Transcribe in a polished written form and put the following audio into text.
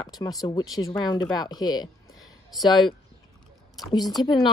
Muscle, which is round about here. So use the tip of the